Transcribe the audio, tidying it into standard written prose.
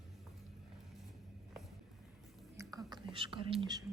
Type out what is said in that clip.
Яка книжка раніше?